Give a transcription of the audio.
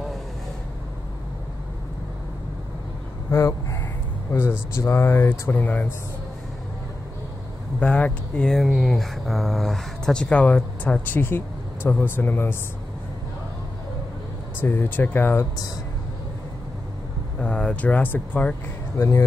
Well, what is this? July 29th. Back in Tachikawa Tachihi Toho Cinemas to check out Jurassic Park, the new